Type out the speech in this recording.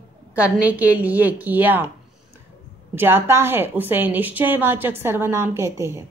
करने के लिए किया जाता है उसे निश्चयवाचक सर्वनाम कहते हैं।